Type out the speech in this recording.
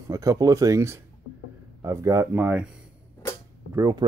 A couple of things. I've got my drill press.